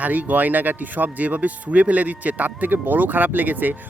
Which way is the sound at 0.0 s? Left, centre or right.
Right.